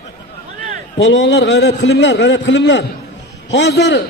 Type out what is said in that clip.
Polvonlar, g'ayrat qilinglar, g'ayrat qilinglar. Hozir.